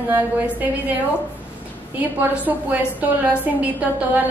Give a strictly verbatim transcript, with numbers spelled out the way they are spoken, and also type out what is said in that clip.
Algo este video y por supuesto los invito a todas